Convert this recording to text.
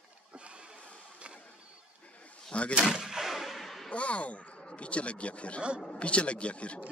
आगे। वाह, पीछे लग गया फिर, पीछे लग गया फिर।